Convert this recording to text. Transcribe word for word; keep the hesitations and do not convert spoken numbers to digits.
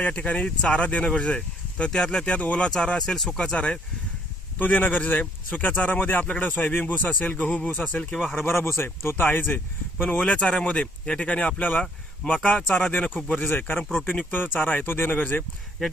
या ठिकाणी चारा देणं गरजेचं आहे. तर त्यातल्या त्यात ओला चारा असेल, सुका चारा आहे, तो देणं गरजेचं आहे. सुक्या चारामध्ये आपल्याकडे सोयाबीन भूस असेल, गहू भूस असेल किंवा हरभरा भूस आहे, तो तर आहेच आहे. पण ओल्या चाऱ्यामध्ये या ठिकाणी आपल्याला मका चारा देणं खूप गरजेचं आहे, कारण प्रोटीनयुक्त चारा आहे तो देणं गरजेचं आहे. या.